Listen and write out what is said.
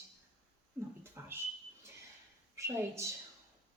No i twarz. Przejdź.